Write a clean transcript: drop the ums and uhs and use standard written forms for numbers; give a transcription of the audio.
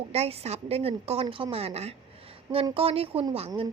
ได้ทรัพย์ได้เงินก้อนเข้ามานะ เงินก้อนที่คุณหวังเงิน